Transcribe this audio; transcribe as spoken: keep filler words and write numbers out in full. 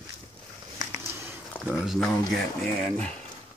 There's no getting in.